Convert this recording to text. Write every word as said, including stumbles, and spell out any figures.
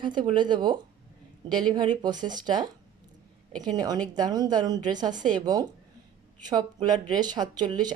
দেখাতে বলে দেবো ডেলিভারি প্রসেসটা। এখানে অনেক দারুণ দারুণ ড্রেস আছে এবং সবগুলা ড্রেস সাতচল্লিশ।